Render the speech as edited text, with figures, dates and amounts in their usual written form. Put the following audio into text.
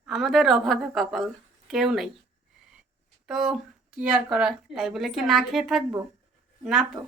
আমাদের অভাগা কপাল, কেউ নেই। তো কি আর করার, তাই বলে কি না খেয়ে থাকবো? না তো।